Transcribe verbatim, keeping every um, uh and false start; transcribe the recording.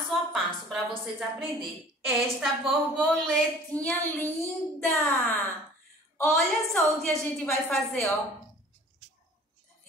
A passo para vocês aprenderem esta borboletinha linda. Olha só o que a gente vai fazer, ó.